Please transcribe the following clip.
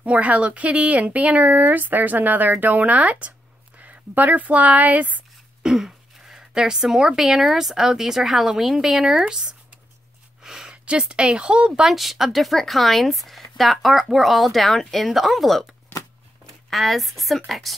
More Hello Kitty and banners. There's another donut. Butterflies. There's some more banners. Oh, these are Halloween banners. Just a whole bunch of different kinds that were all down in the envelope as some extra.